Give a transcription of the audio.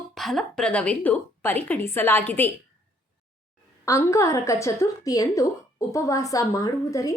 ಫಲಪ್ರದವೆಂದು ಪರಿಗಣಿಸಲಾಗಿದೆ. ಅಂಗಾರಕ ಚತುರ್ಥಿಯಂದು ಉಪವಾಸ ಮಾಡುವುದರಿಂದ.